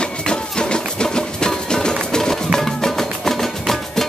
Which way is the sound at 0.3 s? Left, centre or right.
Left.